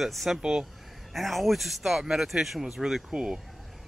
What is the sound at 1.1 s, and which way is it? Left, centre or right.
Speech, centre.